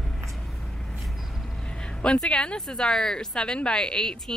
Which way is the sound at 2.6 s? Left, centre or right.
Centre.